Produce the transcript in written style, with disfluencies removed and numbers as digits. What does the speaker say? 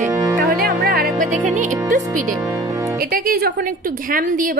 তাহলে আমরা আরেকবার দেখে নিই একটু স্পিডে। এটাকেই যখন একটু ঘ্যাম দিয়ে।